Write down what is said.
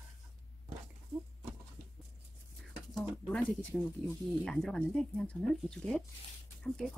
그래서 노란색이 지금 여기 안 들어갔는데 그냥 저는 이쪽에 함께.